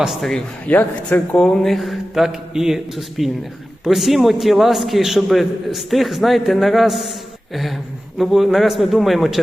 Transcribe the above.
Пастирів, як церковних, так і суспільних. Просімо ті ласки, щоб з тих, знаєте, нараз, ну бо нараз ми думаємо, чи